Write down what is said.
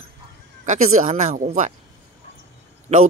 Các cái dự án nào cũng vậy. Đầu.